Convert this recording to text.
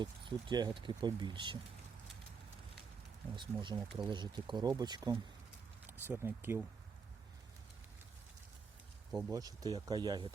Тут ягодки побільше. Ось можемо проложити коробочку сірників. Побачити, яка ягідка.